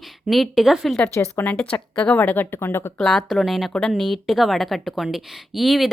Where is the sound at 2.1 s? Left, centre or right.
Left.